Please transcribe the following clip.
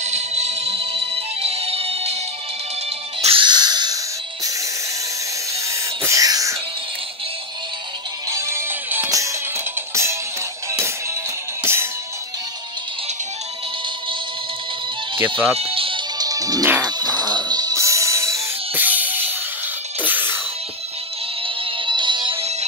Give up? Never.